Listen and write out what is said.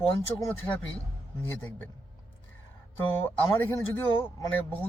Panchakarma therapy নিয়ে দেখবেন। তো আমার এখানে যদিও মানে বহু